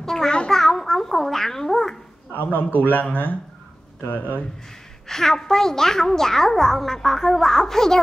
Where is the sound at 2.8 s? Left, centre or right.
Left.